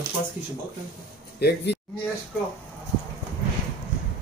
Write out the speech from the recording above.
Płaski śrubokręt. Jak Mieszko.